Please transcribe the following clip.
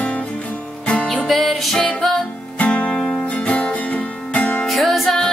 You better shape up, 'cause I